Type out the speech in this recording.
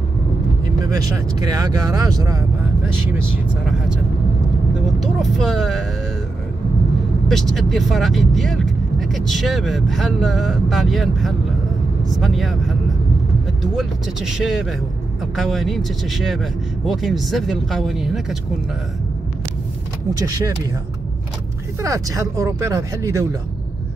اما باش تكريها كراج راه ماشي مسجد صراحة. دابا الظروف باش تأدي الفرائض ديالك كتشابه بحال الطاليان، بحال اسبانيا، بحال الدول تتشابه، القوانين تتشابه. هو كاين بزاف ديال القوانين هنا كتكون متشابهة، حيت راه الاتحاد الأوروبي راه بحال اللي دولة.